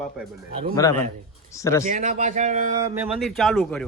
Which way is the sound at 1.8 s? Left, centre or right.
Right.